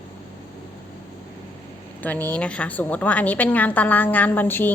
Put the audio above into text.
ตัวนี้นะคะ สมมติว่าอันนี้เป็นงานตารางงานบัญชี